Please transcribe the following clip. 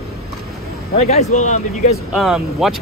All right, guys. Well, if you guys watch.